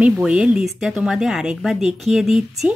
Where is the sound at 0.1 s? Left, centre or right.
Centre.